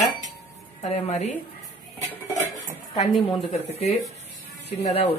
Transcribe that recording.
அதே மாதிரி தண்ணி மோந்துக்கிறதுக்கு சின்னதாக ஒரு